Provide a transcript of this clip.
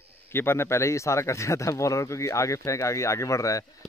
Keeper ने पहले ही इशारा कर दिया था बॉलर को कि आगे फेंक, आगे आगे बढ़ रहा है।